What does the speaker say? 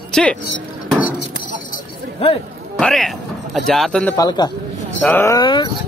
ఛీ! అరే జారుతుంది పలక.